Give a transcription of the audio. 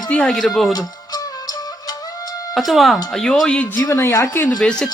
ಆಗಿರಬಹುದು, ಅಥವಾ ಅಯ್ಯೋ ಈ ಜೀವನ ಯಾಕೆ ಎಂದು ಬೇಸತ್ತು.